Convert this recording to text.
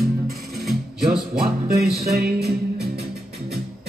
Just what they say.